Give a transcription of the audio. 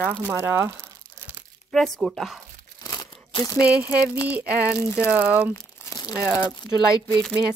हमारा प्रेस गोटा, जिसमें हैवी एंड जो लाइट वेट में है।